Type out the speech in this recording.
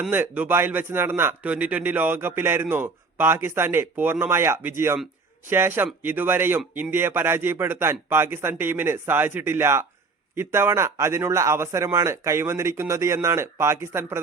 അന്ന് ദുബായിൽ വെച്ച് നടന്ന 2020 ലോകകപ്പിലായിരുന്നു പാകിസ്ഥാന്റെ പൂർണ്ണമായ വിജയം. ശേഷം ഇതുവരെയും ഇന്ത്യയെ പരാജയപ്പെടുത്താൻ പാകിസ്ഥാൻ ടീമിന് സാധിച്ചിട്ടില്ല. ഇത്തവണ അതിനുള്ള അവസരമാണ് കൈവന്നിരിക്കുന്നത് എന്നാണ് പാകിസ്ഥാൻ.